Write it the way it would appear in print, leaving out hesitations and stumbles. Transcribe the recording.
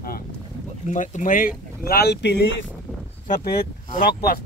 लाल, पिली, सफेद, रॉक पास.